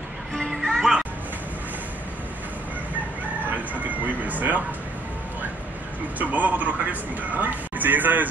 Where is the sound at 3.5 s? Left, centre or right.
Right.